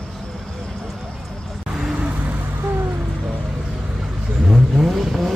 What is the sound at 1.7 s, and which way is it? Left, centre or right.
Vehicle, centre.